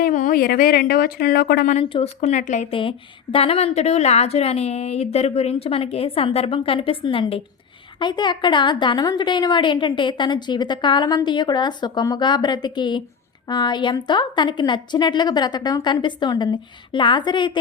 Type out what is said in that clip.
22వ వచనంలో కూడా మనం చూసుకున్నట్లయితే ధనవంతుడు లాజరు అనే ఇద్దరు గురించి మనకి సందర్భం కనిపిస్తుందండి. అయితే అక్కడ ధనవంతుడైన వాడు ఏంటంటే తన జీవితకాలం అంతా కూడా సుఖముగా బ్రతికి ఎంతో తనకి నచ్చినట్లుగా బ్రతకడం కనిపిస్తూ ఉంటుంది. లాజర్ అయితే